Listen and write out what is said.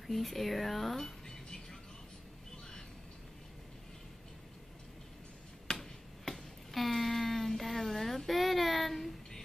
Crease area. And add a little bit and.